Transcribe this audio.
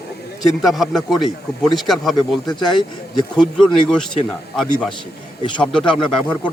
চিন্তা ভাবনা করেই খুব পরিষ্কারভাবে বলতে চাই যে ক্ষুদ্র নৃগোষ্ঠী না, আদিবাসী, এই শব্দটা আমরা ব্যবহার।